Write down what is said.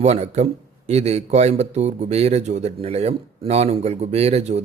வணக்கம். இது கோயம்புத்தூர் குபேர ஜோதிட நிலையம். நான் உங்கள் குபேர ஜோதி.